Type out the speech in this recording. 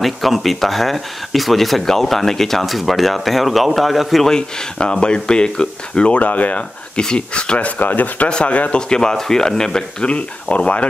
कम पीता है, इस वजह से गाउट आने के चांसेस बढ़ जाते हैं। और गाउट आ गया फिर वही ब्लड पे एक लोड आ गया किसी स्ट्रेस का। जब स्ट्रेस आ गया तो उसके बाद फिर अन्य बैक्टीरियल और वायरल।